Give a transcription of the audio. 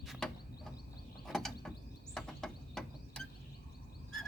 (no speech)